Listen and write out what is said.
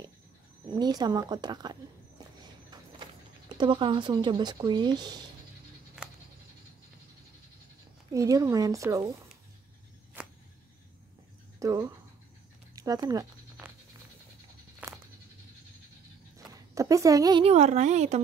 Ini sama kontrakan. Kita bakal langsung coba squish. Ini dia lumayan slow. Tuh, kelihatan nggak? Tapi sayangnya ini warnanya hitam.